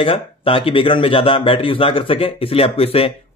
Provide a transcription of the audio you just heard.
ताकि बैकग्राउंड में ज्यादा बैटरी यूज ना कर सके, इसलिए आपको इसे।